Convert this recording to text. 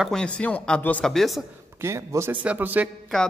Já conheciam a duas cabeças? Porque vou ser sincero pra você, cada